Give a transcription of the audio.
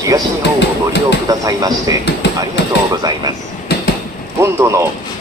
東日本をご利用くださいましてありがとうございます。今度の。